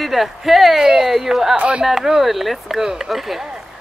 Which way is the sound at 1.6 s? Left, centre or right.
Right.